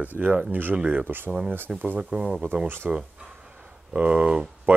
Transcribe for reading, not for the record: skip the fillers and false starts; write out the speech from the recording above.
Я не жалею то, что она меня с ним познакомила, потому что по